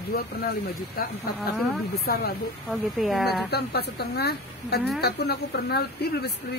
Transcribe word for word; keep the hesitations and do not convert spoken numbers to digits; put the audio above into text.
Jual pernah lima juta, empat, uh-huh. tapi lebih besar lah Bu. Oh gitu ya. lima juta, empat setengah, empat hmm. juta pun aku pernah lebih lebih, lebih.